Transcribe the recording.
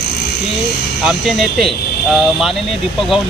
की आमचे नेते माननीय दीपक भाऊ.